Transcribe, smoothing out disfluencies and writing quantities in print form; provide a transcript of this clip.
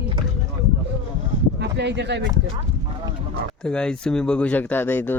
आपल्या इथे काय भेटतं? तर गाईज, तुम्ही बघू शकता आता इथून.